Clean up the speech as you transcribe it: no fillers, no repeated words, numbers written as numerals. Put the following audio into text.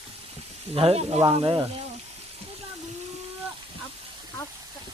ระวังเด้อ เอา